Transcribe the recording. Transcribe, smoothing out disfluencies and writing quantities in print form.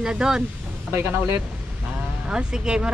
Na doon. Sabay ka na ulit. Ah. Oh, sige.